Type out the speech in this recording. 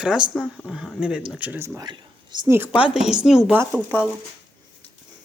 Красна? Ага, не видно через марлю. Сніг падає, снігу багато впало.